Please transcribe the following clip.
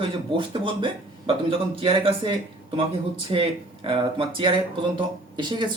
ওই যে বসতে বলবে বা তুমি যখন চেয়ারের কাছে তোমাকে হচ্ছে তোমার চেয়ারে পর্যন্ত এসে গেছো।